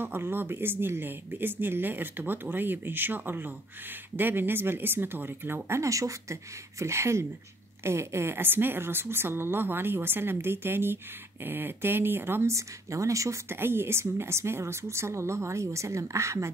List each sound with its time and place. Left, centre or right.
0.0 s a woman's voice: right
5.8 s speech: right
6.8 s a woman's voice: right
12.4 s speech: right
13.5 s a woman's voice: right